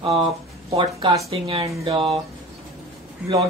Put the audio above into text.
podcasting and vlogging.